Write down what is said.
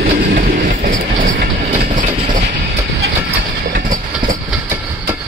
(no speech)